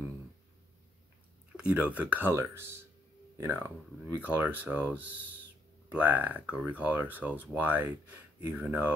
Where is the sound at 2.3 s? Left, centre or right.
Right.